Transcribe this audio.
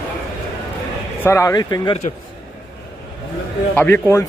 Sir आ गई finger chips. अब ये कौन